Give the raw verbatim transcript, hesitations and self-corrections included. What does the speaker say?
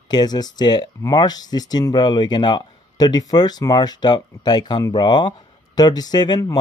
Cases te March sixteen পৰা লৈ কিনা thirty first March তাক তাইখান পৰা thirty seven.